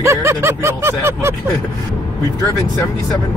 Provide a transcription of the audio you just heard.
here, then we'll be all set. But we've driven 77